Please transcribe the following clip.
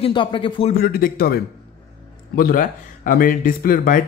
কিন্তু আপনাকে ফুল ভিডিওটি দেখতে হবে। বন্ধুরা, আমি ডিসপ্লের বাইরে।